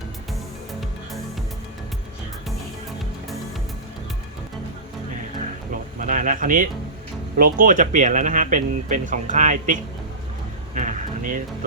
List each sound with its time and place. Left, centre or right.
0.7 s music: centre
6.0 s speech: right
10.8 s a sound: right